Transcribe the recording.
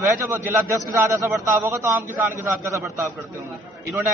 है, जब जिलाध्यक्ष के साथ ऐसा बर्ताव होगा तो आम किसान के साथ कैसा बर्ताव करते होंगे। इन्होंने।